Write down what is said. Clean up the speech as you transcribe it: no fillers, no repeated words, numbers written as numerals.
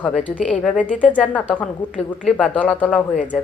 হবে। যদি এইভাবে দিতে যান না তখন গুটলি গুটলি বা দলা দলা হয়ে যাবে।